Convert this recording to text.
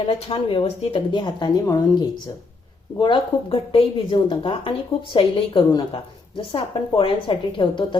याला छान व्यवस्थित अगदी हाताने मळून घ्यायचं. गोळा खूप घट्टही भिजवू नका आणि खूप सैलही करू नका. जसं आपण पोळ्यांसाठी ठेवतो.